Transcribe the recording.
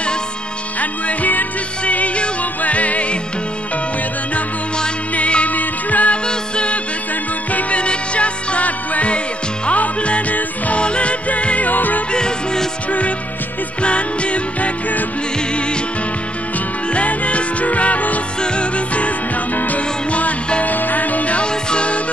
And we're here to see you away. We're the number one name in travel service, and we're keeping it just that way. Our Blenner's holiday or a business trip is planned impeccably. Blenner's Travel Service is number one, and our service.